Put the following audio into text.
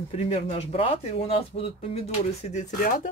Например, наш брат, и у нас будут помидоры сидеть рядом.